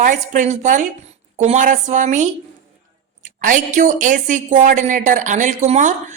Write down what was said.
Vice principal Kumaraswamy, IQAC coordinator Anil Kumar,